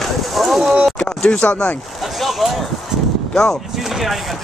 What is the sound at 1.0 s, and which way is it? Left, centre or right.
Speech, left.